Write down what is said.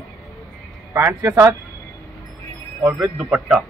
Pants के साथ और विद दुपट्टा।